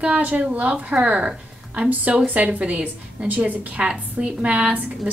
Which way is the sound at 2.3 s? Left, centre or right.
Right.